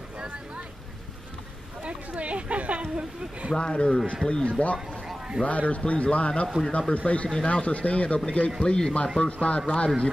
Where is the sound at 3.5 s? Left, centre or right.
Left.